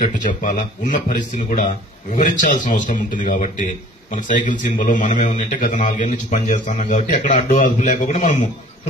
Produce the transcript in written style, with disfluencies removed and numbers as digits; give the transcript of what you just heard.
చెప్పాలా, ఉన్న పరిస్థితిని కూడా వివరించాల్సిన అవసరం ఉంటుంది. కాబట్టి మన సైకిల్ సింబల్ మనమే ఉంది అంటే గత 4 ఏళ్ళ నుంచి పనిచేస్తున్నాం కాబట్టి ఎక్కడ అడ్డు అదుపు లేకుండా మనము.